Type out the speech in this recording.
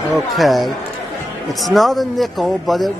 Okay. It's not a nickel, but it